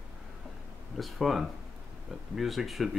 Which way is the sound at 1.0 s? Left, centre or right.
Centre.